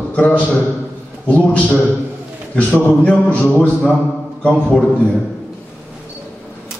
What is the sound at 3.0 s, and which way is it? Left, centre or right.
Speech, left.